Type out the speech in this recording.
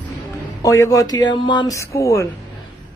Oh, you go to your mom's school.